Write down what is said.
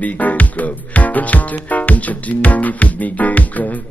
Me get club. Gunshot, gunshot inna me foot, me get club.